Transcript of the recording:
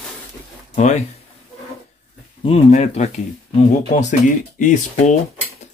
Olha. 1 metro aqui. Não vou conseguir expor.